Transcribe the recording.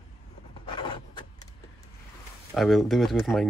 I will do it with my